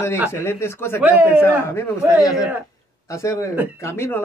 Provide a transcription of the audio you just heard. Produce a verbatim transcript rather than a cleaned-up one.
Excelentes cosas que yo pensaba. A mí me gustaría hacer, hacer el camino a la